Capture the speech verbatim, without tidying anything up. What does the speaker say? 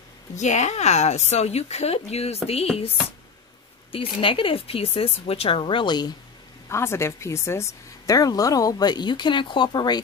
Yeah, so you could use these, these negative pieces, which are really positive pieces. They're little, but you can incorporate